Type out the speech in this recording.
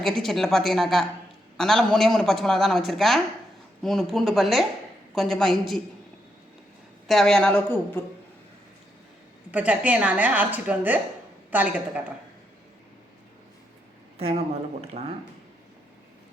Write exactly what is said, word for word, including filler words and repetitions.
கெட்டி சட்னியில் பார்த்தீங்கன்னாக்கா. அதனால் மூணே மூணு பச்சை மிளகா தான் நான் வச்சுருக்கேன். மூணு பூண்டு பல், கொஞ்சமாக இஞ்சி, தேவையான அளவுக்கு உப்பு. இப்போ சட்னியை நான் அரைச்சிட்டு வந்து தாளிக்கிறதுக்கு காட்டுறேன். தேங்காய் முதல்ல போட்டுக்கலாம்.